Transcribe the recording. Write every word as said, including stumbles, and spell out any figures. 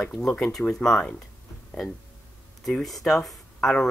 Like, look into his mind and do stuff. I don't